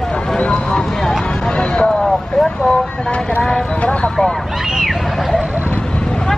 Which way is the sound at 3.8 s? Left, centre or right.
Left.